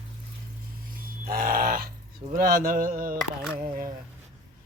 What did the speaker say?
हा, शुभ्रा नळ पाणी.